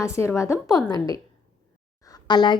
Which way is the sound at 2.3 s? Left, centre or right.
Left.